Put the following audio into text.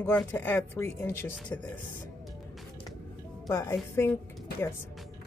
I'm going to add 3 inches to this, but I think, yes.